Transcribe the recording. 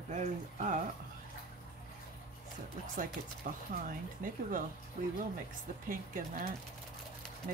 Those up so it looks like it's behind. Maybe we will mix the pink in that.